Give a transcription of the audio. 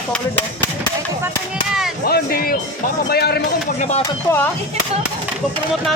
Solid, oh. Ay, pato niya yan. Oh, hindi. Baka pabayarin mo kung pag nabasag ko, ha. Ipopromote.